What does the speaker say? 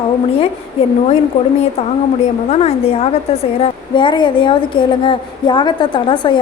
தவமுனியே, என் நோயின் கொடுமையை தாங்க முடியாமல் தான் நான் இந்த யாகத்தை செய்கிறேன். வேற எதையாவது கேளுங்க. யாகத்தை தடை செய்ய.